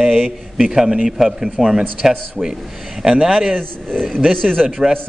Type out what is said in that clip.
May become an EPUB conformance test suite. And that is, this is addressing